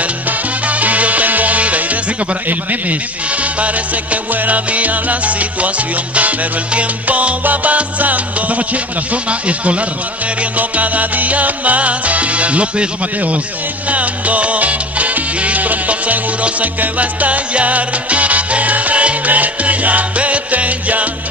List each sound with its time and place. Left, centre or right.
0.7 s music: right
3.5 s salsa music: right